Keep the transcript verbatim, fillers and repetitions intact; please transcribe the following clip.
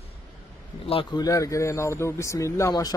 La couleur gris nardo، بسم الله ما شاء.